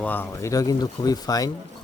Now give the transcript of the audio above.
Wow, এটা কিন্তু খুবই ফাইন।